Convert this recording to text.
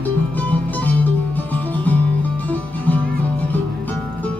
(no speech)